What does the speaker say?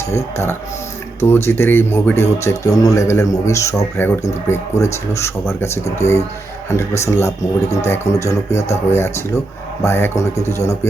তারা। তো জিতের এই মুভিটি হচ্ছে একটি অন্য লেভেলের মুভি, সব রেকর্ড কিন্তু ব্রেক করেছিল। সবার কাছে কিন্তু এই 100% লাভ মুভিটি কিন্তু এখনও জনপ্রিয়তা হয়ে আছিল বা এখনও কিন্তু জনপ্রিয়।